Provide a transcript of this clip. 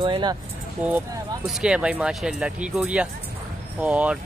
है ना वो उसके हैं भाई माशाअल्लाह, ठीक हो गया। और।